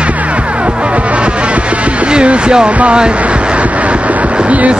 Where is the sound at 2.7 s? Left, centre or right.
Right.